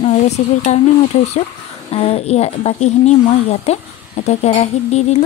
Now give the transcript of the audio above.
ৰেচিপিৰ কাৰণে মই থৈছোঁ। বাকীখিনি মই ইয়াতে এতিয়া কেৰাহীত দি দিলোঁ।